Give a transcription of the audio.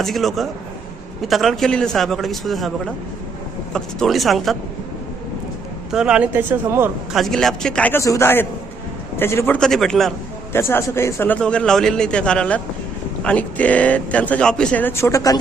खाजगी लोक, मी तक्रार केलेली आहे साहेबाकडे, विश्वनाथ साहेबाकडं, फक्त तोंडी सांगतात. तर आणि त्याच्यासमोर खाजगी लॅबचे काय काय सुविधा आहेत, त्याचे रिपोर्ट कधी भेटणार, त्याचं असं काही सनद वगैरे लावलेलं नाही त्या कार्यालयात. आणि ते त्यांचं जे ऑफिस आहे ते छोटं.